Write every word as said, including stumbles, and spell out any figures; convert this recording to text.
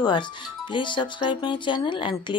Viewers, please subscribe my channel and click.